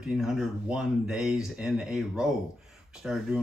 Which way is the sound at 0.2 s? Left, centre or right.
Centre.